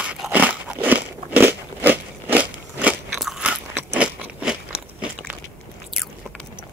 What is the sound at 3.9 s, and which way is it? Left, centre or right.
Crunch, centre.